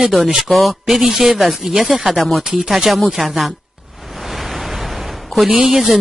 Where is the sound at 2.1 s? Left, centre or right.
Centre.